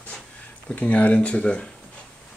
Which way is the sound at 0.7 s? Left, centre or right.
Left.